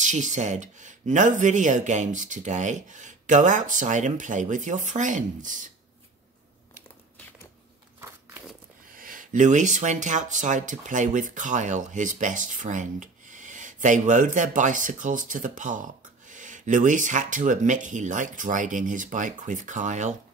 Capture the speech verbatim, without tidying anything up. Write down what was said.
She said, no video games today. Go outside and play with your friends. Luis went outside to play with Kyle, his best friend. They rode their bicycles to the park. Luis had to admit he liked riding his bike with Kyle.